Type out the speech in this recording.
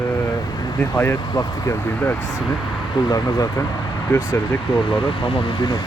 Nihayet vakti geldiğinde elçisini kullarına zaten gösterecek doğruları tamamen bir nokta.